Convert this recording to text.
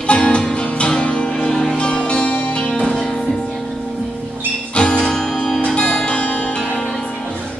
(no speech)